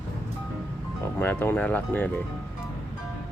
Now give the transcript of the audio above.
ออกมาต้องน่ารักแน่เลย